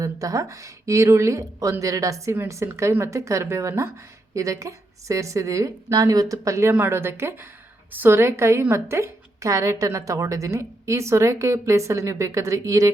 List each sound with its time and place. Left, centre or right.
0.0 s a woman's voice: right
6.7 s a woman's voice: right